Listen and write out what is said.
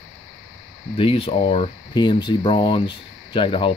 These are PMC bronze, jacketed hollow